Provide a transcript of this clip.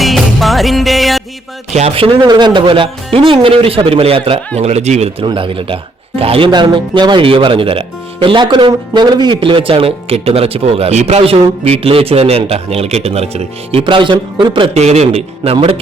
പാരിന്റെ അധിപതി. ക്യാപ്ഷനിൽ നിങ്ങൾ കണ്ട പോലെ ഇനി ഇങ്ങനെ ഒരു ശബരിമല യാത്ര ഞങ്ങളുടെ ജീവിതത്തിൽ ഉണ്ടാവില്ലട്ടാ. കാര്യം എന്താണെന്ന് ഞാൻ വഴിയെ പറഞ്ഞു തരാം. എല്ലാ കൊല്ലവും ഞങ്ങൾ വീട്ടിൽ വെച്ചാണ് കെട്ട് നിറച്ച് പോകാറ്. ഈ പ്രാവശ്യവും വീട്ടിൽ വെച്ച് തന്നെയാണ് ട്ടാ ഞങ്ങൾ കെട്ട് നിറച്ചത്. ഈ പ്രാവശ്യം ഒരു പ്രത്യേകതയുണ്ട്. നമ്മുടെ